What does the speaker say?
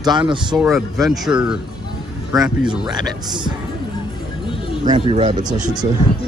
Dinosaur Adventure, Grampy's Rabbits. Grampy Rabbits, I should say.